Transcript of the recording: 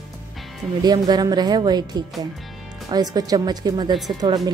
तो मीडियम गर्म रहे वही ठीक है। और इसको चम्मच की मदद से थोड़ा।